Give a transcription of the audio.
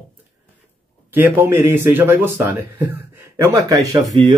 Quem é palmeirense aí já vai gostar, né? É uma caixa verde.